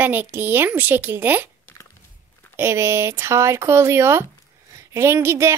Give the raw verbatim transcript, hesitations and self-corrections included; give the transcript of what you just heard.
Ben ekleyeyim bu şekilde. Evet, harika oluyor. Rengi de.